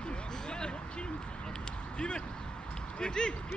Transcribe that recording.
Even.